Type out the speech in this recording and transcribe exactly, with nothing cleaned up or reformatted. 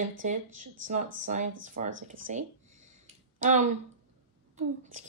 Vintage. It's not signed as far as I can see. Um, it's